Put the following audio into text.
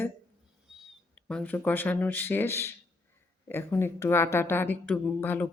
মাংস কষানো শেষ। এখন একটু আটাটা আর একটু ভালো।